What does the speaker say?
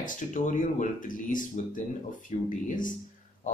Next tutorial will release within a few days.